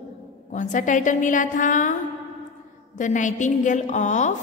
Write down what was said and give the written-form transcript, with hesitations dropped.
कौन सा टाइटल मिला था? The Nightingale of.